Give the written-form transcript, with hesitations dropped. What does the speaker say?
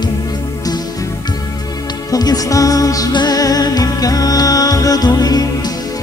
Թող ես տանջվեմ իմ կյանքը դու իմ։